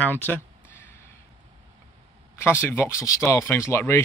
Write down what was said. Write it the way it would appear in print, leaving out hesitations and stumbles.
Counter. Classic Vauxhall style things like